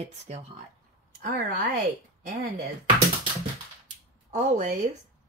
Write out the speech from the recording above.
It's still hot. All right, and as always,